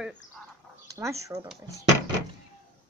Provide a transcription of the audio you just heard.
My strawberries.